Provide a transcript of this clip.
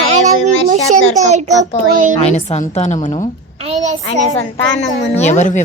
విమర్శ దొరకకపోయెను. ఆయన సంతానమును ఆయన సంతానమును ఎవరు?